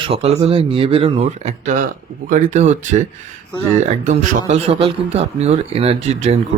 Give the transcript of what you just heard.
সকালবেলায় নিয়ে বেরোনোর একটা উপকারিতা হচ্ছে যে একদম সকাল সকাল কিন্তু আপনি ওর এনার্জি ড্রেন।